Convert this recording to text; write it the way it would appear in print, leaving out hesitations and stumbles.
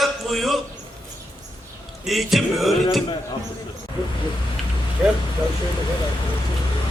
Boyu eğitim ve öğretim. Gel, gel şöyle gel arkadaşım.